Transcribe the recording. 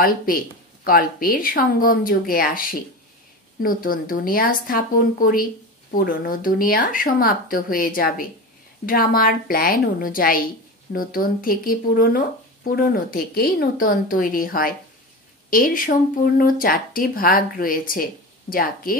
কল্পে কল্পের সঙ্গম যুগে আসি, নতুন দুনিয়া স্থাপন করি, পুরনো দুনিয়া সমাপ্ত হয়ে যাবে। ড্রামার প্ল্যান অনুযায়ী নতুন থেকে পুরনো, পুরনো থেকেই নতুন তৈরি হয়। এর সম্পূর্ণ চারটি ভাগ রয়েছে, যাকে